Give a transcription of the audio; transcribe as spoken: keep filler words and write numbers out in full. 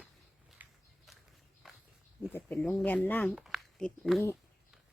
นี่จะเป็นโรงเรียนล่างติดอยู่นี่